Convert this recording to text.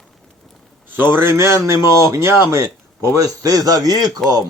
Современными огнями повести за віком.